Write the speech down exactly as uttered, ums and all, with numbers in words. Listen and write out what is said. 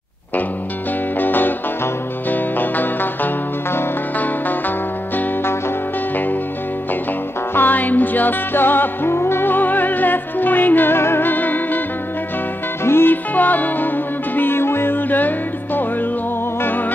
I'm just a poor left-winger, befuddled, bewildered, forlorn.